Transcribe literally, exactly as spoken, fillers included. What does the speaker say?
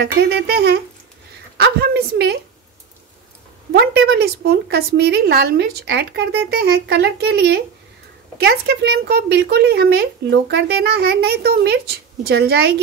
रखने देते हैं। अब हम इसमें one table spoon Kashmiri लाल मिर्च ऐड कर देते हैं कलर के लिए। गैस के फ्लेम को बिल्कुल ही हमें लो कर देना है, नहीं तो मिर्च जल जाएगी।